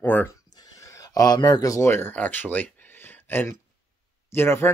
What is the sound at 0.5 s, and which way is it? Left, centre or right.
Neigh, left.